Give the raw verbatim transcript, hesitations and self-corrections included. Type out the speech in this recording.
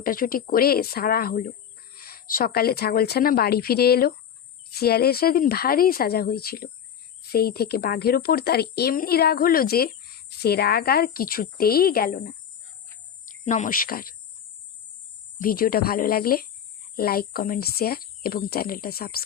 ছোটাছুটি করে সারা হলো। সকালে ছাগলছানা বাড়ি ফিরে এলো। শিয়ালের সেদিন ভারী সাজা হয়েছিল। সেই থেকে বাঘের ওপর তার এমনি রাগ হলো যে সে রাগ আর কিছুতেই গেল না। নমস্কার। ভিডিওটা ভালো লাগলে like, comment, share এবং চ্যানেলটা সাবস্ক্রাইব।